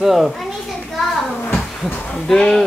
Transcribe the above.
I need to go. You do.